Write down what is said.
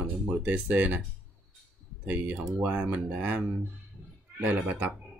10TC nè. Thì hôm qua mình đã, đây là bài tập.